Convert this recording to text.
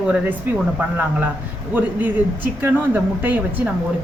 ஒரு ரெசிபி ஒன்று பண்ணலாங்களா? ஒரு இது சிக்கனும் இந்த முட்டையை வச்சு நம்ம ஒரு